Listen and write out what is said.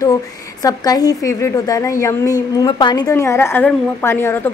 तो सबका ही फेवरेट होता है ना, यम्मी। मुंह में पानी तो नहीं आ रहा? अगर मुंह में पानी आ रहा तो।